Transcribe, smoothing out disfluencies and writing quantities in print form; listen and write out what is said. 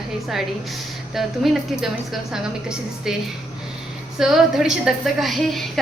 आहे साडी. तर तुम्ही नक्की कमेंट्स करून सांगा मी कशी दिसते. सो थोडीशी दगदग आहे.